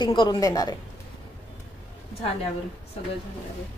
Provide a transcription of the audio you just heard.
करून देणार आहे. झाल्यावर, सगळं झाल्यावर.